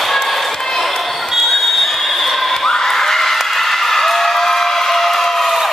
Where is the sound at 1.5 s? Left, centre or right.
Centre.